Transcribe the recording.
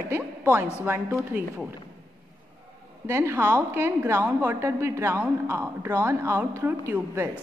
In points 1, 2, 3, 4. Then how can groundwater be drawn out through tube wells?